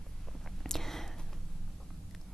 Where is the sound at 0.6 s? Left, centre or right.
Centre.